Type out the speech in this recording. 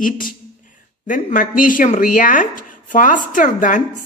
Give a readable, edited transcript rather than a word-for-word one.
It. Then magnesium react faster than